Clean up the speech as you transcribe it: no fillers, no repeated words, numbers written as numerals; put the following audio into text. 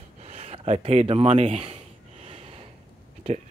I paid the money.